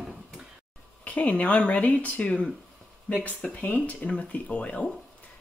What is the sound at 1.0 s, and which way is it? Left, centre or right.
Speech, left.